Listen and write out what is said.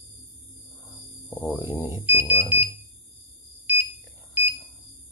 Oh, ini ituan.